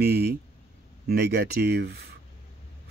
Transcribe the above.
Me negative.